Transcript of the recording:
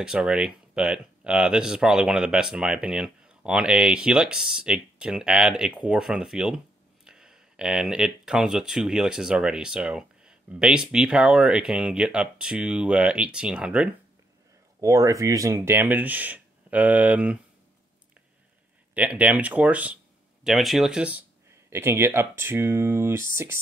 Already, but this is probably one of the best in my opinion. On a Helix, it can add a core from the field, and it comes with 2 Helixes already. So base B power, it can get up to 1800, or if you're using damage cores, damage helixes, it can get up to